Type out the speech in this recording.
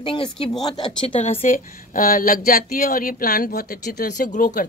इसकी बहुत अच्छी तरह से लग जाती है और ये प्लांट बहुत अच्छी तरह से ग्रो करता है।